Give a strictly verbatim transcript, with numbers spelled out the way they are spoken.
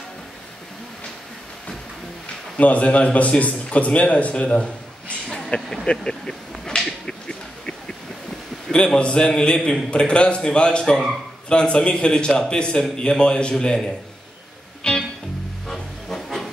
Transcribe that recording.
No, zdaj naš basist, kot zmeraj, seveda. Gremo z enim lepim, prekrasnim valčkom Franca Miheliča, pesem Je moje življenje.